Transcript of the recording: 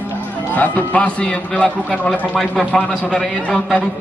Satu passing yang dilakukan oleh pemain Bafana, saudara Edon tadi.